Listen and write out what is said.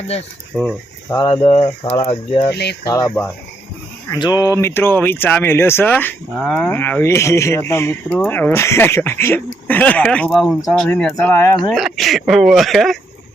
10. 10:30, 11:30, 12:30. જો મિત્રો, હવે ચા મેલ્યો છે. હા. આવી. તો મિત્રો, ઊંચાળાથી નેચાળા આયા છે. ઓવે.